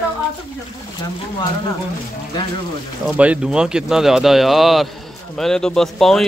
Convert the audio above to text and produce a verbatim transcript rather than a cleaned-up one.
Shampoo मारो ना, dandruff हो जाए। ओ भाई धुआं कितना ज़्यादा यार, मैंने तो बस पाँव ही।